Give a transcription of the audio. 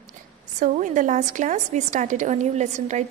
So in the last class we started a new lesson, right?